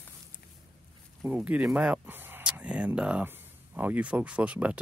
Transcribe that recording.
We'll get him out, and all you folks fuss about